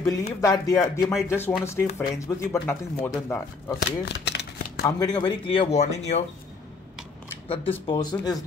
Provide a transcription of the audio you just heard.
Believe that they might just want to stay friends with you, but nothing more than that. Okay, I'm getting a very clear warning here that this person is